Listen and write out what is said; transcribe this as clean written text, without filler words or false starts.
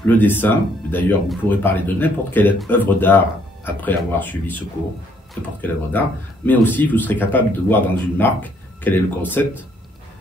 Le dessin. D'ailleurs, vous pourrez parler de n'importe quelle œuvre d'art après avoir suivi ce cours, n'importe quelle œuvre d'art, mais aussi vous serez capable de voir dans une marque quel est le concept.